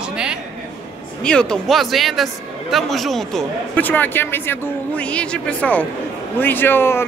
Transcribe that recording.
Né? Newton, boas vendas, tamo junto. Último aqui é a mesinha do Luigi, pessoal. Luigi é